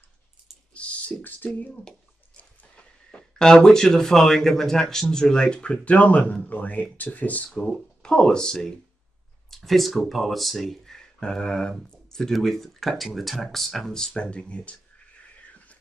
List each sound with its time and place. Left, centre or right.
0.7 s computer keyboard: left
2.7 s a sound: left
3.4 s speech: centre; by 7.5 s left
8.0 s speech: centre